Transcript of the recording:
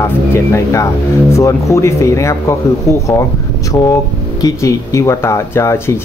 17 นาฬิกาส่วนคู่ที่ 4 นะครับก็คือคู่ของโชกิจิอิวาตะจะชิง